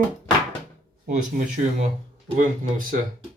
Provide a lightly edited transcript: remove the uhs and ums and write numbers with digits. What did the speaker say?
Ось ми чуємо, вимкнувся.